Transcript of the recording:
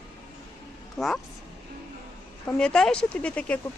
Клас. Пам'ятаєш, що тобі таке купила?